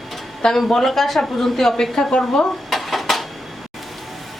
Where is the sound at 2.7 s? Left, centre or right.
Centre.